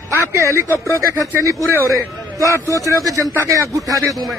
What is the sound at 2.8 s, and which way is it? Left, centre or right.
A man's voice, right.